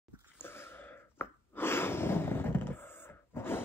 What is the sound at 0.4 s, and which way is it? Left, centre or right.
Gasp, left.